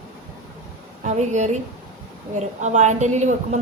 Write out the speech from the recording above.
ആവി കയറി വരും. ആ വാഴന്റെ ഇലയിൽ വെക്കുമ്പോൾ.